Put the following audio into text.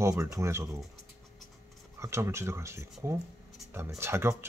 법을 통해서도 학점을 취득할 수 있고, 그다음에 자격증.